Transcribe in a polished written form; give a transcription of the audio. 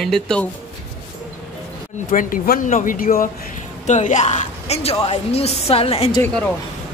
And તો 21નો video, તો યા enjoy, new સાલને enjoy કરો.